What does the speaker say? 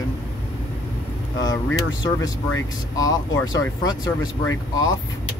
Rear service brakes off, or sorry, front service brake off.